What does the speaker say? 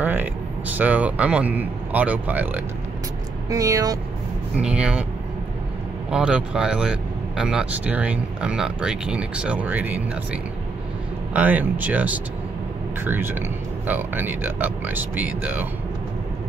Alright, so I'm on autopilot. Autopilot. I'm not steering, I'm not braking, accelerating, nothing. I am just cruising. Oh, I need to up my speed though.